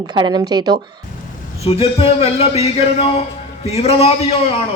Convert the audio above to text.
ഉദ്ഘാടനം ചെയ്തു. സുജിത്ത് വല്ല ഭീകരനോ തീവ്രവാദിയോ ആണോ?